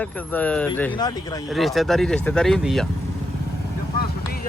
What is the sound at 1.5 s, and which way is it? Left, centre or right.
Speech, centre.